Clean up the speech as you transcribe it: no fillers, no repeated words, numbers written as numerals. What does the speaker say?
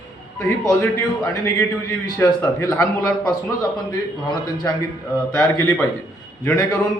तर ही पॉझिटिव्ह आणि निगेटिव्ह जे विषय असतात, हे लहान मुलांपासूनच आपण ते भावना त्यांच्या अंगी तयार केली पाहिजे, जेणेकरून.